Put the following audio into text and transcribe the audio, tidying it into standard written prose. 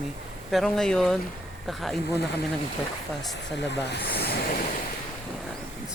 Pero ngayon, kakain muna kami ng breakfast sa labas. Ayan.